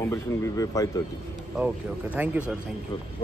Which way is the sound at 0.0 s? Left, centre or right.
Centre.